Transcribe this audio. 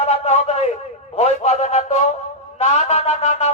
চালাতে হবে, ভয় পাবে না তো? না না না না না।